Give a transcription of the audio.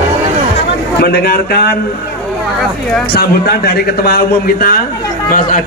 Mendengarkan sambutan dari Ketua Umum kita, Mas.